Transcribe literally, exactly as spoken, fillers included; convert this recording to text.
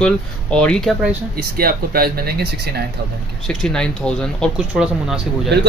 बिल्कुल। और ये क्या प्राइस है? इसके आपको प्राइस मिलेंगे sixty nine thousand के। Sixty nine thousand और कुछ थोड़ा सा मुनासिब हो जाएगा। बिल्कुल।